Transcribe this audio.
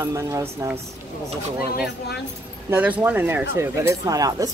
On Monroe's nose. It was adorable. No, there's one in there too, but it's not out. This